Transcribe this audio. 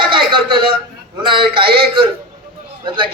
काय करतलं? उन्हाळे काय कर.